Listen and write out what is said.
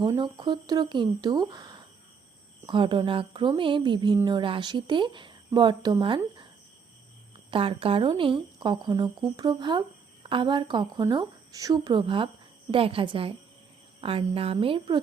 নক্ষত্র কিন্তু ঘটনাক্রমে বিভিন্ন রাশিতে বর্তমান, তার কারণেই কখনো কুপ্রভাব আবার কখনো সুপ্রভাব দেখা যায়। আর নামের।